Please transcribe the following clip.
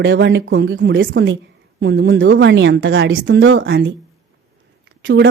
వాణ్ణి కొంగికి ముడేసుకుంది. ముందు ముందు వాణ్ణి ఎంతగా ఆడిస్తుందో అంది.